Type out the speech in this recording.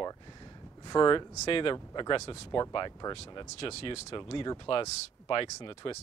For, say, the aggressive sport bike person that's just used to liter plus bikes and the twist.